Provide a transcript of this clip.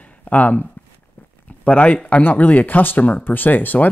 But I'm not really a customer per se, so I